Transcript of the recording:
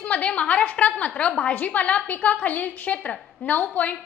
मध्ये महाराष्ट्रात मात्र भाजीपाला पिकाखालील क्षेत्र 9.